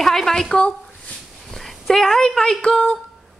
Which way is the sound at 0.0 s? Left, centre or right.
Centre.